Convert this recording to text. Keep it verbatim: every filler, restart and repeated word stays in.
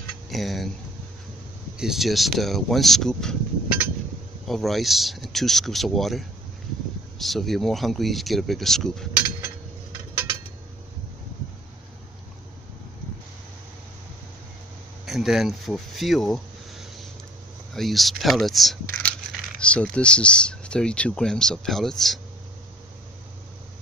And it's just uh, one scoop of rice and two scoops of water. So if you're more hungry, you get a bigger scoop. And then for fuel, I use pellets. So this is thirty-two grams of pellets.